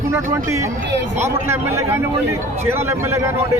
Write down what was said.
ఉన్నటువంటి బాపట్ల ఎమ్మెల్యే కానివ్వండి, చీరాల ఎమ్మెల్యే కానివ్వండి.